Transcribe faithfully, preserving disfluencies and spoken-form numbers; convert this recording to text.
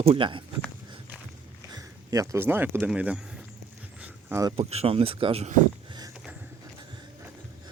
Гуляємо. Я то знаю, куди ми йдемо, але поки що вам не скажу.